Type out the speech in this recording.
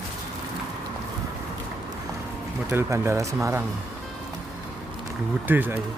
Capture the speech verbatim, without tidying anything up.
Model Bandara Semarang. Gede saiki.